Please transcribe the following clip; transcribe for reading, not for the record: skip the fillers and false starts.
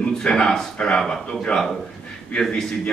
Nucená správa. To byla věc, když si.